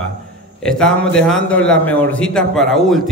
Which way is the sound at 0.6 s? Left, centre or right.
Centre.